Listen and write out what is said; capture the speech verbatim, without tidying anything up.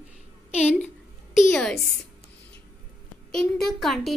In tears. In the continuation.